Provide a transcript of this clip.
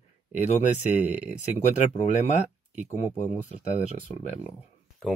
dónde se encuentra el problema y cómo podemos tratar de resolverlo. Como